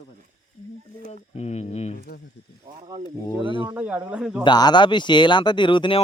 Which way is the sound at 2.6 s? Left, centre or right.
Centre.